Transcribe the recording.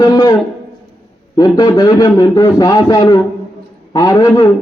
ఎంతో ధైర్యం, ఎంతో సాహసాలు ఆ రోజు.